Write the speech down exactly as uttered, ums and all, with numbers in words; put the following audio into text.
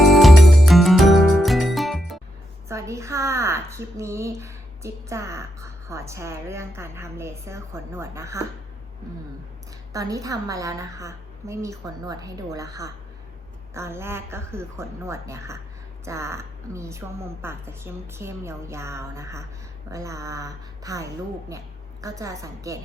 สวัสดีค่ะ คลิปนี้จิ๊บจะขอแชร์เรื่องการทำเลเซอร์ขนหนวดนะคะ อืม ตอนนี้ทำมาแล้วนะคะ ไม่มีขนหนวดให้ดูแล้วค่ะ ตอนแรกก็คือขนหนวดเนี่ยค่ะ จะมีช่วงมุมปากจะเข้มๆยาวๆนะคะ เวลาถ่ายรูปเนี่ยก็จะสังเกต